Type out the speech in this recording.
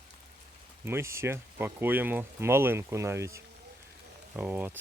Ми ще пакуємо малинку навіть. От.